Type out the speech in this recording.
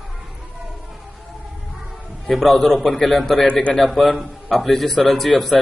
हे browser open केल्यानंतर या ठिकाणी आपण आपली जी सरळची वेबसाईट.